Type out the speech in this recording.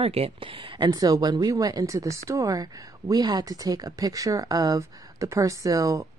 Target. And so when we went into the store, we had to take a picture of the Persil.